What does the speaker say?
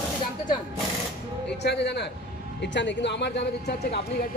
জানতে চান? ইচ্ছা আছে জানার? ইচ্ছা নেই, কিন্তু আমার জানার ইচ্ছা হচ্ছে আপনি গাড়িটা।